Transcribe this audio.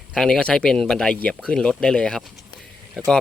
ทางนี้ก็ใช้เป็นบันไดเหยียบขึ้นรถได้เลยครับ แล้วก็